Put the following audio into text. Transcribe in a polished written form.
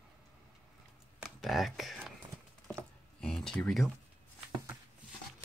Back. And here we go.